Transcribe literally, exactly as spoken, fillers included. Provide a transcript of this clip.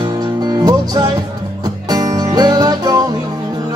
Hold tight, well, I don't even